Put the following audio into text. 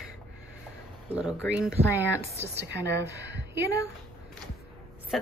Little green plants just to kind of, you know, set